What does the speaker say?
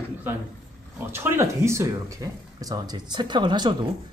약간 처리가 돼 있어요, 이렇게. 그래서 이제 세탁을 하셔도.